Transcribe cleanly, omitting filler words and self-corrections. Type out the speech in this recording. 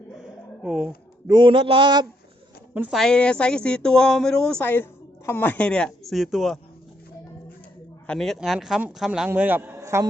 โอ้ดูน็อตล้อครับ มันใส่สี่ตัวไม่รู้ใส่ทำไมเนี่ยสี่ตัว คันนี้งานค้ำหลังเหมือนกับค้ำ